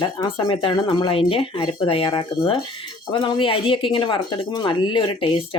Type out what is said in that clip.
ആ സമയത്താണ് നമ്മൾ അതിൻ്റെ അരപ്പ് തയ്യാറാക്കുന്നത്. അപ്പോൾ നമുക്ക് ഈ അരിയൊക്കെ ഇങ്ങനെ വറുത്തെടുക്കുമ്പോൾ നല്ലൊരു ടേസ്റ്റാണ്.